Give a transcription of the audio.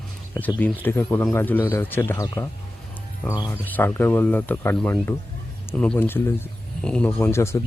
আচ্ছা, বিমস্টেকের প্রধান কার্যালয় এটা হচ্ছে ঢাকা। আর সার্কের বললে তো কাঠমান্ডু। 49-এর।